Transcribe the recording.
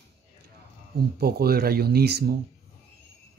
Un poco de rayonismo.